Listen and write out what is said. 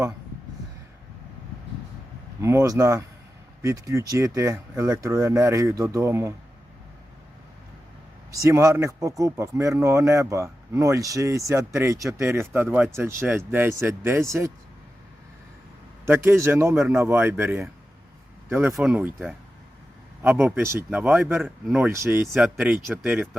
Можна підключити електроенергію додому. Всім гарних покупок, мирного неба. 063 426 10 10. Такий же номер на Вайбері. Телефонуйте. Або пишіть на Viber 063 400.